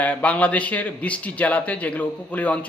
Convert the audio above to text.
বাংলাদেশের 20টি জেলাতে, যেগুলো উপকূলীয় অঞ্চল।